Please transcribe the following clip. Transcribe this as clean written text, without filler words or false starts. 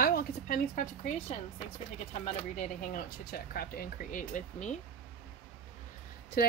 Hi, welcome to Penny's Crafty Creations. Thanks for taking time out of your day to hang out, chit chat, craft, and create with me. Today